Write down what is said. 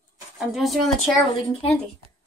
I'm dancing on the chair while eating candy.